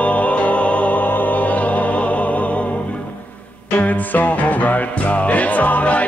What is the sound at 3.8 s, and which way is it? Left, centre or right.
Music, left.